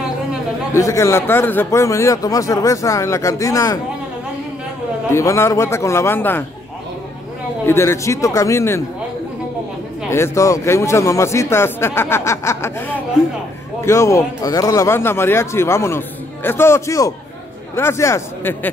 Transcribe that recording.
Dice que en la tarde se pueden venir a tomar cerveza en la cantina. Y van a dar vuelta con la banda. Y derechito caminen. Esto, que hay muchas mamacitas. ¿Qué hubo? Agarra la banda, mariachi, vámonos. Es todo, chido. Gracias.